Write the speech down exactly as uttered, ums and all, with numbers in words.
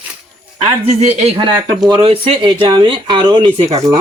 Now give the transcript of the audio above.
আর যে যে এইখানে একটা পোয়া রয়েছে, এটা আমি আরো নিচে কাটলাম।